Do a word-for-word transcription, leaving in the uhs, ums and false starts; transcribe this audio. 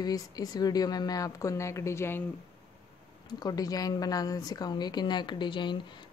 इस, इस वीडियो में मैं आपको नेक डिजाइन को डिजाइन बनाना सिखाऊंगी कि नेक डिजाइन।